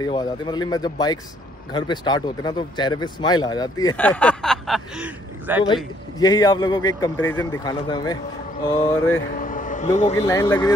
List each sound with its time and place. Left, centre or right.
0.0 s speech: centre
6.1 s speech: centre
9.3 s a sound: left
10.1 s speech: centre